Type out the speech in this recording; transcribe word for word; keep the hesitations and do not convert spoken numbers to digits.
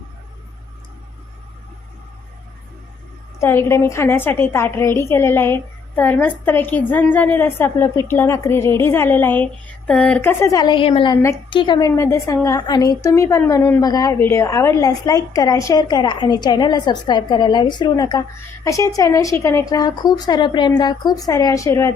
तर इकडे मी खाण्यासाठी ताट रेडी केलेलं आहे. तर मस्तपैकी झणझणीत असं आपलं पिठलं भाकरी रेडी झालेलं आहे. तर कसं झालं हे मला नक्की कमेंटमध्ये सांगा आणि तुम्ही पण बनवून बघा. व्हिडिओ आवडल्यास लाईक करा, शेअर करा आणि चॅनलला सबस्क्राईब करायला विसरू नका. असेच चॅनलशी कनेक्ट राहा. खूप सारं प्रेम द्या, खूप सारे आशीर्वाद.